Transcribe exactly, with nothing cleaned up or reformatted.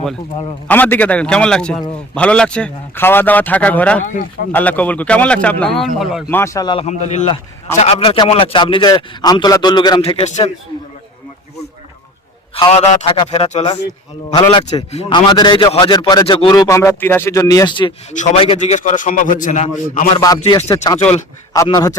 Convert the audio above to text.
বলেন। আমার দিকে দেখেন, কেমন লাগছে? ভালো লাগছে। খাওয়া দাওয়া, থাকা, ঘোরা, আল্লাহ কবুল করুক। কেমন লাগছে আপনার? মাশাআল্লাহ, আলহামদুলিল্লাহ। আচ্ছা, আপনার কেমন লাগছে? আপনি যে আমতলা দল্লুগ্রাম থেকে এসেছেন, খাওয়া দাওয়া, থাকা, ফেরা, চলা ভালো লাগছে? আমাদের এই যে হজের পরে যে গ্রুপ আমরা তিরাশি জন নিয়ে এসেছি, সবাইকে জিজ্ঞেস করা সম্ভব হচ্ছে না। আমার বাপজি এসছে চাঁচল, আপনার হচ্ছে।